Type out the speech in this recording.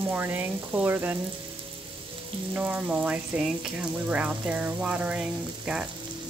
Morning, cooler than normal, I think. And we were out there watering. We've got